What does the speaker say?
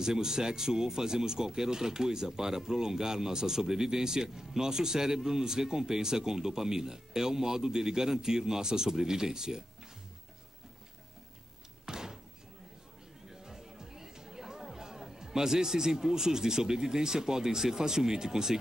Fazemos sexo ou fazemos qualquer outra coisa para prolongar nossa sobrevivência, nosso cérebro nos recompensa com dopamina. É o modo dele garantir nossa sobrevivência. Mas esses impulsos de sobrevivência podem ser facilmente conseguidos.